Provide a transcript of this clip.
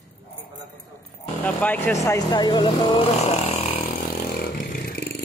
Napa-exercise tayo, wala oras ah.